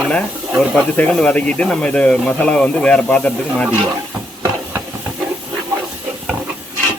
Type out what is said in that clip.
ஒரு 10 செகண்ட் வதக்கிட்டு நம்ம இதை மசாலாவை வந்து வேறு பாத்திரத்துக்கு மாற்றிக்கலாம்.